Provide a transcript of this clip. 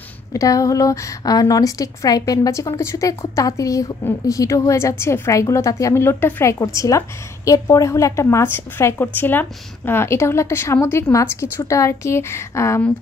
এটা হলো nonstick fry pan বা যে কোনো কিছুতে খুব তাড়াতাড়ি হিটও হয়ে যাচ্ছে ফ্রাইগুলো। তাতে আমি লোটটা ফ্রাই করছিলাম। এরপরে হলো একটা মাছ ফ্রাই করছিলাম। এটা হলো একটা সামুদ্রিক মাছ, কিছুটা আর কি।